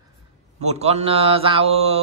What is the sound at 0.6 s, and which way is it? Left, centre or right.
Speech, centre.